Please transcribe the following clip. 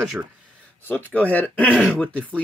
Pleasure. So let's go ahead with the flea.